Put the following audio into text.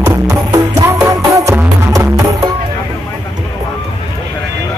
Jangan kau.